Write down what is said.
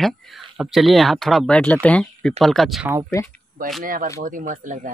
है। अब चलिए यहाँ थोड़ा बैठ लेते हैं पीपल का छांव पे। बैठने यहाँ पर बहुत ही मस्त लग रहा है।